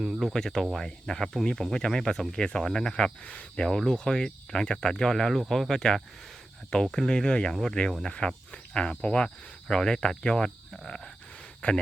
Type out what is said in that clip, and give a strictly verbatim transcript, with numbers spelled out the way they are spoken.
ลูกก็จะโตไวนะครับพรุ่งนี้ผมก็จะไม่ผสมเกสรแล้วนะครับ เดี๋ยวลูกเขาหลังจากตัดยอดแล้วลูกเขาก็จะ โตขึ้นเรื่อยๆ อย่างรวดเร็วนะครับอ่าเพราะว่าเราได้ตัดยอด แขน